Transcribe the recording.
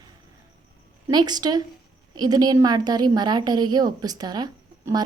Next ಇದನ್ನೇನು ಮಾಡ್ತಾರೆ? ಮರಾಠರಿಗೆ ಒಪ್ಪಿಸ್ತಾರ.